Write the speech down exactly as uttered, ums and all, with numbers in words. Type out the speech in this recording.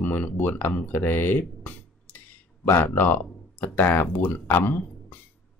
ជាមួយនឹង បួន m ការ៉េ បាទដកកតា បួន m។